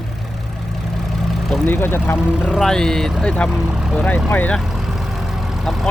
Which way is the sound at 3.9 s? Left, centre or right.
Left.